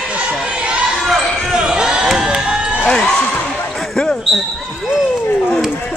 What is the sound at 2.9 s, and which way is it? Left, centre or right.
Speech, centre.